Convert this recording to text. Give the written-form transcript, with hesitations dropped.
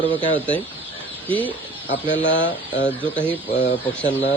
बरोबर काय होतं आहे की आपल्याला जो काही पक्ष्यांना.